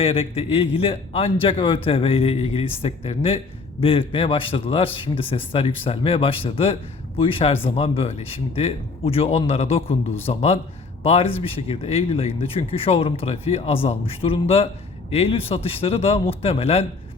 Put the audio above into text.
Diyerek de ilgili ancak ÖTV ile ilgili isteklerini belirtmeye başladılar. Şimdi sesler yükselmeye başladı. Bu iş her zaman böyle. Şimdi ucu onlara dokunduğu zaman bariz bir şekilde Eylül ayında çünkü showroom trafiği azalmış durumda. Eylül satışları da muhtemelen